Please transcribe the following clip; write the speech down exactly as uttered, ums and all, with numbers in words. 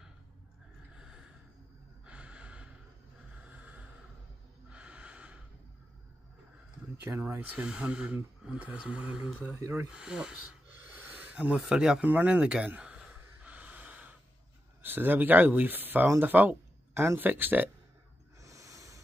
Generating one thousand one hundred thirty-three watts. And we're fully up and running again. So there we go, we've found the fault and fixed it.